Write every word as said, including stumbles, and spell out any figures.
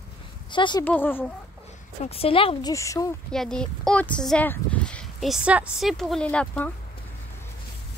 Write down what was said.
Ça, c'est pour vous. Donc c'est l'herbe du champ. Il y a des hautes herbes. Et ça, c'est pour les lapins.